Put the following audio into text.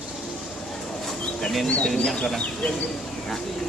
แต่เน้นตื่นยังก่อนนะ